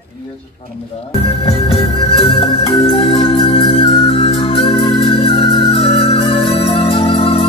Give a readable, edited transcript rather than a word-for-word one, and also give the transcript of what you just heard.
유의해 주시기 바랍니다.